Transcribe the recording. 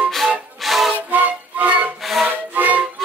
(no speech)